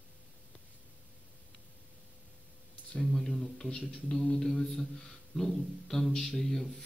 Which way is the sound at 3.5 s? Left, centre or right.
Centre.